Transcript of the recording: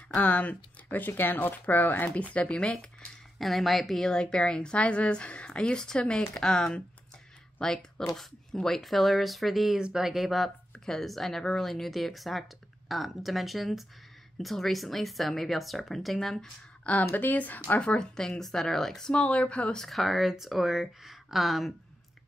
Which again, Ultra Pro and BCW make, and they might be like varying sizes. I used to make like little white fillers for these, but I gave up because I never really knew the exact dimensions until recently, so maybe I'll start printing them. But these are for things that are like smaller postcards or